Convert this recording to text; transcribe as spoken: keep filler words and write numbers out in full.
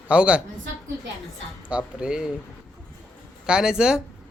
हो काय? आणि सात कुल्फी आणा, सात. बापरे, काय आणायचं?